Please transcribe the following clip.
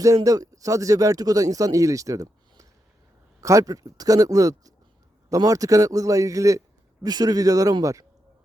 Üzerinde sadece vertigodan insan iyileştirdim. Kalp tıkanıklığı, damar tıkanıklığıyla ilgili bir sürü videolarım var.